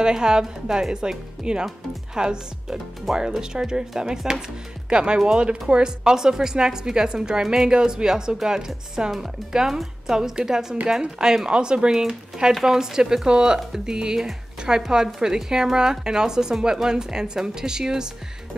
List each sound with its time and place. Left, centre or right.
0.0 s a woman's voice: centre